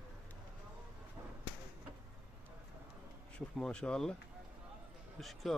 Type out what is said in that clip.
شوف ما شاء الله اشكال.